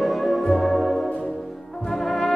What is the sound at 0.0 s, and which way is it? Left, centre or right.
Music, centre.